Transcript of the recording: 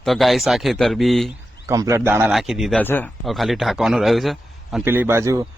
તો ગાઈસ, આ ખેતર બી કમ્પ્લીટ દાણા નાખી દીધા છે. હવે ખાલી ઢાંકવાનું રહ્યું છે અને પેલી બાજુ.